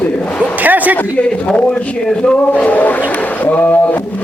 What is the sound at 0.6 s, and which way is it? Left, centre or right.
Speech, right.